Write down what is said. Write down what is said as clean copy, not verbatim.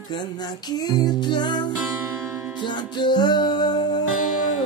Karena kita tak.